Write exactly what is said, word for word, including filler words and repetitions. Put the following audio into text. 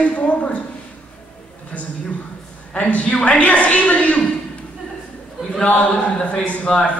Forward. Because of you, and you, and yes, even you. We can all look into the face of our